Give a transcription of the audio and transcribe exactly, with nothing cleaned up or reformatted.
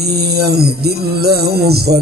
Yahdihillahu.